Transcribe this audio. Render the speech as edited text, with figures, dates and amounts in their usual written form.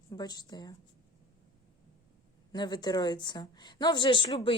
Бачите, я не витирається. Ну, а вже ж любий.